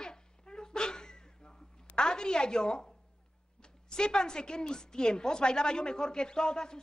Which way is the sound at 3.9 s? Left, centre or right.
Left.